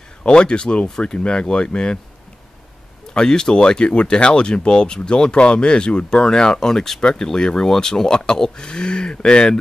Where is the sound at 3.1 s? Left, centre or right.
Centre.